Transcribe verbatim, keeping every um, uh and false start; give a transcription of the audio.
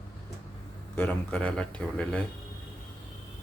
गरम करायला ठेवलेलं आहे.